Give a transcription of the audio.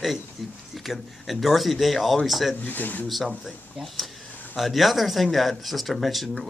Hey, you can, and Dorothy Day always said you can do something. Yeah. The other thing that Sister mentioned